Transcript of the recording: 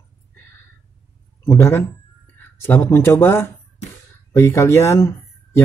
Mudah kan? Selamat mencoba bagi kalian.